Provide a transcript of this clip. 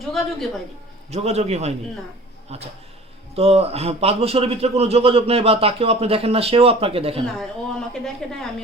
যোগাযোগই হয়নি। যোগাযোগই হয়নি? না। আচ্ছা, তো 5 বছরের ভিতরে কোনো যোগাযোগ নেই বা তাকেও আপনি দেখেন না, সেও আপনাকে দেখেন না? না, ও আমাকে দেখে নাই, আমি।